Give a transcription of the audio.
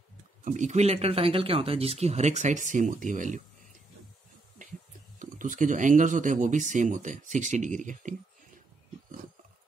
अब equilateral triangle क्या होता है, जिसकी हर एक साइड सेम होती है वैल्यू, ठीक है, तो उसके जो एंगल्स होते हैं वो भी सेम होते हैं 60 डिग्री के, ठीक है।